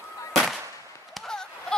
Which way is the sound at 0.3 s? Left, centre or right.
Centre.